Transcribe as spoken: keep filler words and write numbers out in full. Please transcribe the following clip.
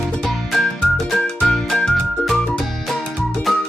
(no speech)